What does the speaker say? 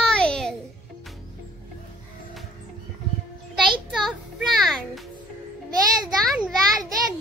Soil. Types of plants based on where they